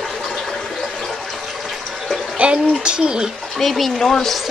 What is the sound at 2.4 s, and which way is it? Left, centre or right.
Speech, right.